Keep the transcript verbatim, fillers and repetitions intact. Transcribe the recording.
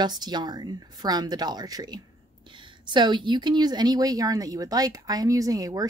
Just Yarn from the Dollar Tree. So you can use any weight yarn that you would like. I am using a worsted.